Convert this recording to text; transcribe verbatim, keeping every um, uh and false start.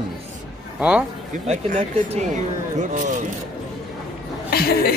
Huh? I connected to your um,